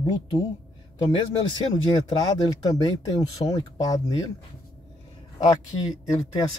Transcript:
Bluetooth. Então, mesmo ele sendo de entrada, ele também tem um som equipado nele. Aqui ele tem a